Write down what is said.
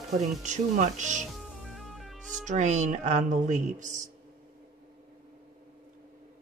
putting too much strain on the leaves.